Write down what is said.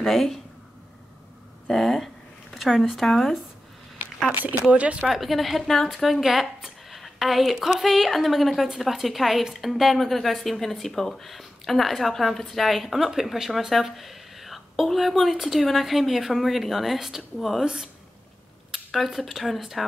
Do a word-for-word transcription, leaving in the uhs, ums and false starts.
There, Petronas Towers. Absolutely gorgeous. Right, we're gonna head now to go and get a coffee, and then we're gonna go to the Batu Caves, and then we're gonna go to the Infinity Pool. And that is our plan for today. I'm not putting pressure on myself. All I wanted to do when I came here, if I'm really honest, was go to the Petronas Towers.